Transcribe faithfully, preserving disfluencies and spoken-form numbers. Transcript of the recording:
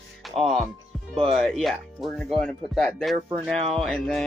Um, but yeah, we're gonna go ahead and put that there for now, and then.